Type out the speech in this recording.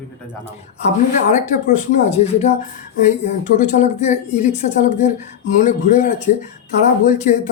সেটা জানাবো। আপনাদের আরেকটা প্রশ্ন আছে যেটা এই টোটো চালকদের, ই রিক্সা চালকদের মনে ঘুরে বেড়াচ্ছে। তারা বলছে।